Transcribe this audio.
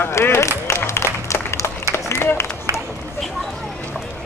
Tres. ¿Sigue?